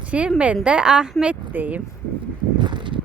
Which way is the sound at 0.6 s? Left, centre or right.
Centre.